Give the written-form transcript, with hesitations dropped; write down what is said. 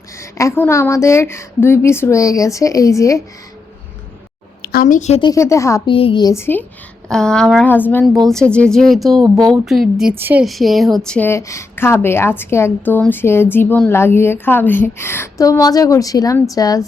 এখন আমাদের 2 পিস রয়ে গেছে। এই যে আমি খেতে খেতে হাঁপিয়ে গিয়েছি। আমার হাজব্যান্ড বলছে যে যেহেতু বউ ট্রিট দিচ্ছে সে হচ্ছে খাবে আজকে, একদম সে জীবন লাগিয়ে খাবে। তো মজা করছিলাম জাস্ট।